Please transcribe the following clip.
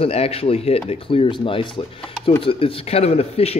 Actually hit, and it clears nicely. So it's kind of an efficient